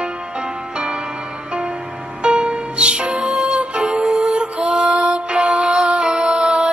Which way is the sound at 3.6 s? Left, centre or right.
Right.